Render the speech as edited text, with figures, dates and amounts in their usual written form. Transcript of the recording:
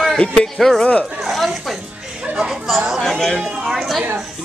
He picked her up. Open. Hey, baby.